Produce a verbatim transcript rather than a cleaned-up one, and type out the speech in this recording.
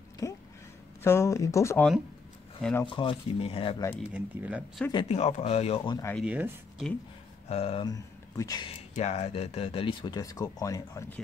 Okay, so it goes on, and of course you may have like you can develop. So you can think of uh, your own ideas. Okay, um, which yeah, the, the, the list will just go on and on here.